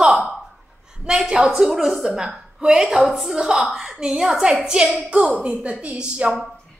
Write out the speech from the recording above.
后，那一条出路是什么？回头之后，你要再坚固你的弟兄。